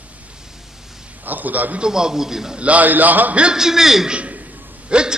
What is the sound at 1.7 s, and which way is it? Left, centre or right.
Speech, centre.